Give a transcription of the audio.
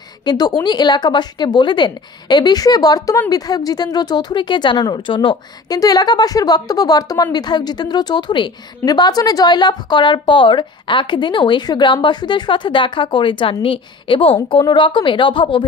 কিন্তু উনি এলাকাবাসীকে বলে দেন এ বিষয়ে বর্তমান বিধায়ক জিতেন্দ্র চৌধুরীকে জানানোর জন্য। কিন্তু এলাকাবাসীর বক্তব্য, বর্তমান বিধায়ক জিতেন্দ্র চৌধুরী নির্বাচনে জয়লাভ করার পর একদিনও এসে গ্রামবাসীদের সাথে দেখা করে যাননি এবং কোনো রকমের অভাব।